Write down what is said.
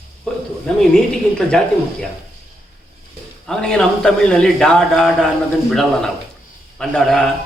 ಹೋಯ್ತು. ನಮಗೆ ನೀತಿಗಿಂತ ಜಾತಿ ಮುಖ್ಯ. ಅವನಿಗೆ ನಮ್ಮ ತಮಿಳಿನಲ್ಲಿ ಡಾ ಡಾ ಡಾ ಅನ್ನೋದನ್ನು ಬಿಡಲ್ಲ ನಾವು. ಮಂದಾಡ.